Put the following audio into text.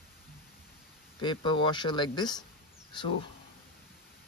Paper washer like this. So.